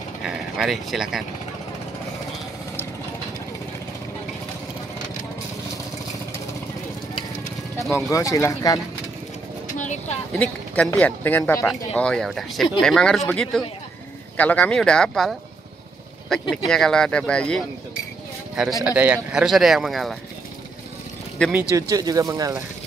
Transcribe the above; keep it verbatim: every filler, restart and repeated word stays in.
Nah, mari silakan. Monggo silahkan. Ini gantian dengan Bapak. Oh ya udah, sip. Memang harus begitu. Kalau kami udah hafal tekniknya, kalau ada bayi harus ada yang harus ada yang mengalah. Demi cucu juga mengalah.